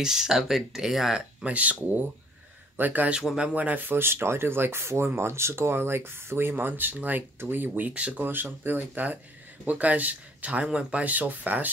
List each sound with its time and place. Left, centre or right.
0.0 s speech: centre
1.4 s speech: right
7.9 s speech: right
8.3 s speech: right